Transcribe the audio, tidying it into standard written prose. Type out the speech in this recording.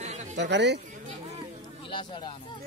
ତରକାରୀ?